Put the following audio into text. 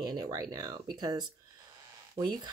In it right now, because when you